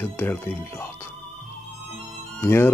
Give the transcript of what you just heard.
Që derdhin lot. Njëra.